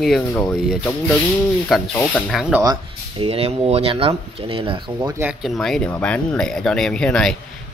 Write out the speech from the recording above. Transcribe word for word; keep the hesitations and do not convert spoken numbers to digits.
Nghiêng rồi chống đứng, cần số cần thắng đồ á, thì anh em mua nhanh lắm, cho nên là không có gác chân máy để mà bán lẻ cho anh em như thế này.